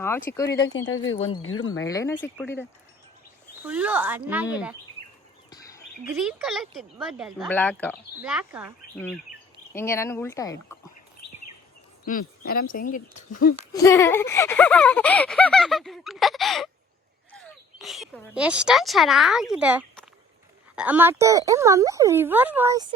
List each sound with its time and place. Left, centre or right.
0.0 s speech: centre
0.6 s speech: left
1.9 s speech: centre
3.7 s a sound: centre
6.1 s a sound: centre
9.7 s speech: centre
12.0 s speech: left
13.7 s a sound: centre
17.3 s speech: centre